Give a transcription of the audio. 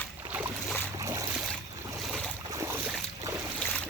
(no speech)